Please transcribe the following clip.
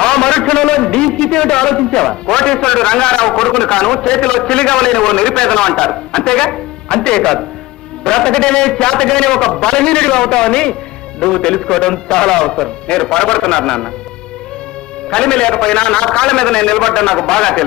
ఆ మరుక్షణంలో నీ స్థితి ఏమిటో ఆలోచించావా? కోటీశ్వరుడు రంగారావు కొడుకును కాను, చేతిలో చిలిగవలేని ఓ నిరుపేదను అంటారు, అంతేగా? అంతేకాదు, బ్రతకడమే చేతగాని ఒక బలహీనుడిగా అవుతావని నువ్వు తెలుసుకోవడం చాలా అవసరం. మీరు పొరపడుతున్నారు నాన్న. కలిమి లేకపోయినా నా కాళ్ళ మీద నేను నిలబడ్డం నాకు బాగా తెలుసు.